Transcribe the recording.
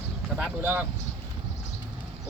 สตาร์ทดูแล้วครับ